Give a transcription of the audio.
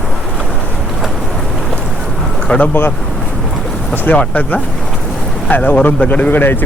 खडक बघा कसले वाटतात ना, याला वरून दगड बिगड यायची.